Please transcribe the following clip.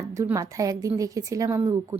দূর মাথায় একদিন দেখেছিলাম আমি উকুন।